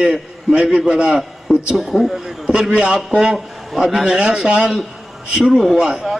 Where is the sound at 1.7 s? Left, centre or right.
Centre.